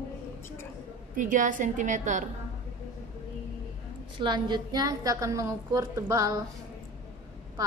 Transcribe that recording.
3 cm. Selanjutnya kita akan mengukur tebal.